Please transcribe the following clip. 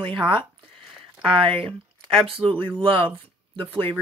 Hot. I absolutely love the flavor.